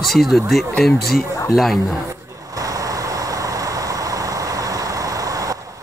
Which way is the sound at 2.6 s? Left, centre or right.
Right.